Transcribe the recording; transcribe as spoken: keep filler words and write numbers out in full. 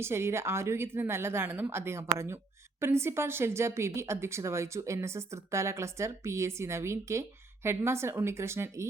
ശരീര ആരോഗ്യത്തിന് നല്ലതാണെന്നും അദ്ദേഹം പറഞ്ഞു. Principal Shelja P B അധ്യക്ഷത വഹിച്ചു. N S S Thrithala cluster P A C Naveen K, headmaster Unnikrishnan E.